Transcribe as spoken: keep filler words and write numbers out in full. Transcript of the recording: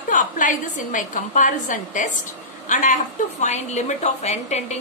To apply this in my comparison test, and I have to find limit of n tending.